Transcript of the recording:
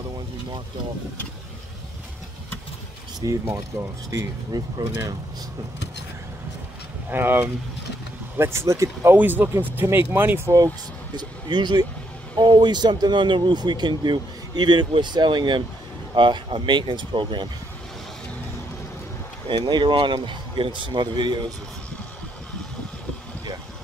The ones we marked off. Steve marked off. Steve, Roof Pro Now. Let's look at always looking to make money, folks. There's usually always something on the roof we can do, even if we're selling them a maintenance program. And later on, I'm getting some other videos. Yeah.